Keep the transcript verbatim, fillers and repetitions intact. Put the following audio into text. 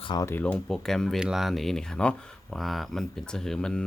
เขาที่ลงโปรแกรมเวลานี้นี่ค่ะเนาะว่ามันเป็นจะหือมัน。